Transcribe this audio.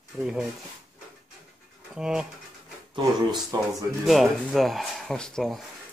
Прыгает. О. Тоже устал за день, да? Да, устал.